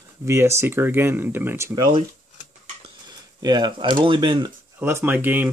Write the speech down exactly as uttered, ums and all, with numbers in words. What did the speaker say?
V S Seeker again in Dimension Valley. Yeah, I've only been, I left my game.